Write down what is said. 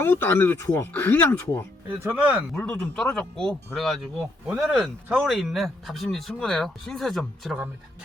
아무것도 안 해도 좋아. 그냥 좋아. 저는 물도 좀 떨어졌고 그래가지고 오늘은 서울에 있는 답십리 친구네요. 신세 좀 지러 갑니다.